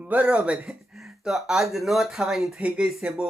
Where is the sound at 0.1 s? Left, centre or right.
Right.